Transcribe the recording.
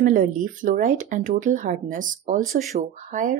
Similarly, fluorite and total hardness also show higher